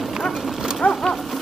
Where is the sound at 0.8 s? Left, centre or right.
Left.